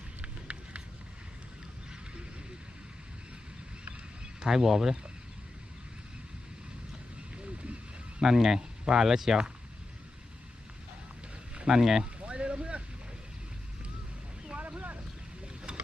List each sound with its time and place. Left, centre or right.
0.2 s run: right
4.4 s speech: centre
8.2 s speech: centre
11.7 s speech: centre
12.2 s a sound: right
14.5 s vehicle: right